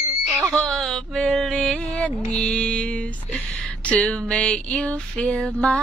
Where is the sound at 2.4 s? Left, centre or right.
Left.